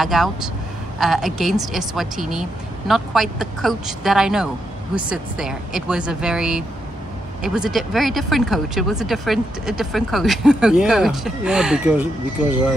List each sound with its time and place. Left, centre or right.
0.0 s speech: centre